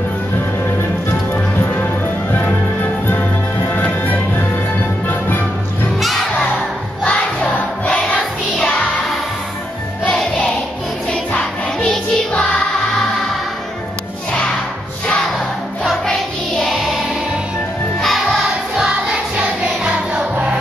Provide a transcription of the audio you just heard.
Hello, bonjour, buenos dias. Good day, guten Tag, konnichiwa. Ciao, shalom, dobre. Hello to all the children of the world.